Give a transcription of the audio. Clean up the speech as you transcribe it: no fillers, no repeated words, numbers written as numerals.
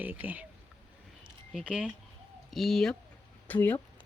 이게 2엽, 2엽.